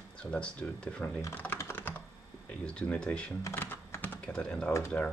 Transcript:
So let's do it differently. I use do notation, get that end out of there.